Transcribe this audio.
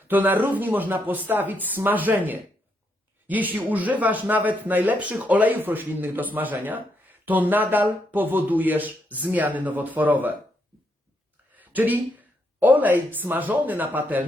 To na równi można postawić smażenie. Jeśli używasz nawet najlepszych olejów roślinnych do smażenia, to nadal powodujesz zmiany nowotworowe. Czyli olej smażony na patelni.